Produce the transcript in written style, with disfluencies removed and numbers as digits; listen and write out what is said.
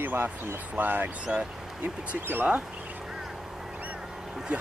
You are from the flag. So in particular, with your